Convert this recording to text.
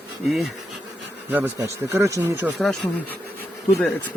І забезпечити. Коротше, нічого страшного. Тут.